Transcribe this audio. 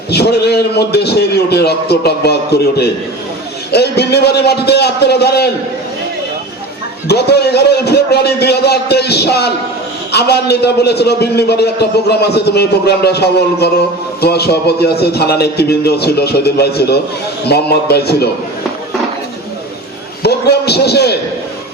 শরীরের মধ্যে সেরে ওঠে, রক্ত টকবক করে ওঠে। এই বিন্নিবাড়ি মাটিতে আপনারা জানেন, গত 11 ফেব্রুয়ারি 2023 সাল আমার নেতা বলেছিল, বিন্নিবাড়ি একটা প্রোগ্রাম আছে, তুমি এই প্রোগ্রামটা সফল করো। তোমার সভাপতি আছে, থানা নেতৃবৃন্দ ছিল, শহীদুল ভাই ছিল, মোহাম্মদ ভাই ছিল। প্রোগ্রাম শেষে